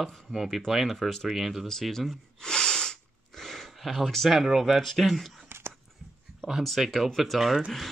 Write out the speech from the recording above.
Won't be playing the first 3 games of the season. Alexander Ovechkin. Anze Kopitar.